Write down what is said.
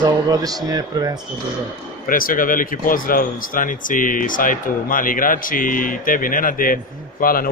Za ovogodišnje prvenstvo države. Pre svega veliki pozdrav stranici i sajtu Mali igrači i tebi, Nenade. Hvala na